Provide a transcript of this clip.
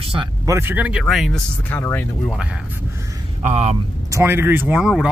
But if you're going to get rain, this is the kind of rain that we want to have. 20 degrees warmer would